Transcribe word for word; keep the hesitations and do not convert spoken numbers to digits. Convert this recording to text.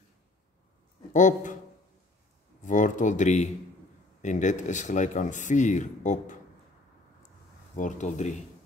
op wortel drie en dit is gelyk aan vier op wortel drie.